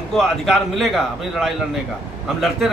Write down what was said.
हमको अधिकार मिलेगा अपनी लड़ाई लड़ने का, हम लड़ते।